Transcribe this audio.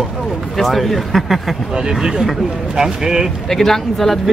Restauriert. Das ist richtig gut. Danke. Der Gedankensalat.